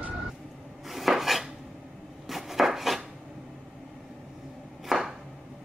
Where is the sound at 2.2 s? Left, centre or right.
Centre.